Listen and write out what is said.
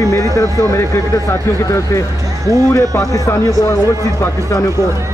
मेरी तरफ से और मेरे क्रिकेटर साथियों की तरफ से पूरे पाकिस्तानियों को और ओवरसीज़ पाकिस्तानियों को।